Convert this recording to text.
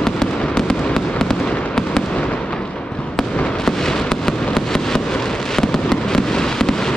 (no speech)